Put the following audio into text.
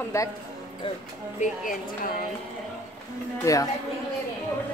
Come back big in town. Yeah.